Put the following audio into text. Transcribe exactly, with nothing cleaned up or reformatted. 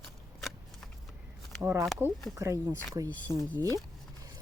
Оракул української сім'ї.